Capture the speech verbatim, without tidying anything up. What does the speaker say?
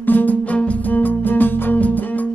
(no speech)